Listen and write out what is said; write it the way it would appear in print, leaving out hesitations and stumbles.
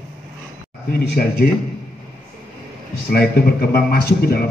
Itu inisial J. Setelah itu berkembang masuk ke dalam.